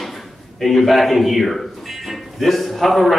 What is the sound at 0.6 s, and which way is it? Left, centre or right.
A man's voice, centre.